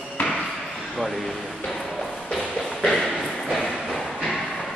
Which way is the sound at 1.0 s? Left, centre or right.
Centre.